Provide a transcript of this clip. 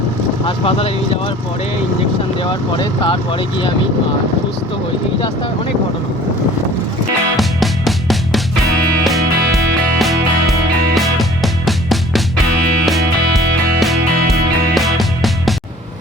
হাসপাতালে নিয়ে যাওয়ার পরে, ইঞ্জেকশান দেওয়ার পরে, তারপরে গিয়ে আমি সুস্থ হই। এই রাস্তায় অনেক ঘটনা।